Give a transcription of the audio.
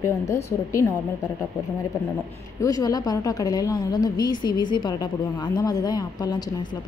அப்படியே வந்து சுருட்டி நார்மல் பரோட்டா போடுற மாதிரி பண்ணணும். யூஸ்வலாக பரோட்டா கடையிலலாம் வந்து வீசி வீசி பரோட்டா போடுவாங்க. அந்த மாதிரி தான் என் அப்பாலாம் சின்ன வயசில்.